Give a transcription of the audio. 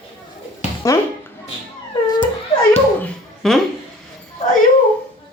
Hmm? Ayo. Hmm? Ayo.